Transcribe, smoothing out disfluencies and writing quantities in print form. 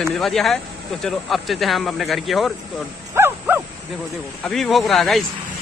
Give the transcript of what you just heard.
मिलवा दिया है। तो चलो अब चलते हैं हम अपने घर की ओर। तो देखो देखो अभी भी भोग रहा है गाइस।